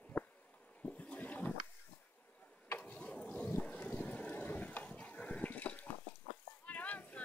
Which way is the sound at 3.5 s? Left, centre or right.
Left.